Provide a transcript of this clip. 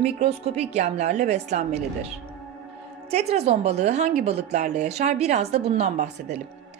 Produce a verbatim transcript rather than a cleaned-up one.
Mikroskopik yemlerle beslenmelidir. Tetrazon balığı hangi balıklarla yaşar? Biraz da bundan bahsedelim.